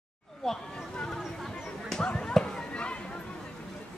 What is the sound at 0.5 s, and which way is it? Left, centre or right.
Speech, centre.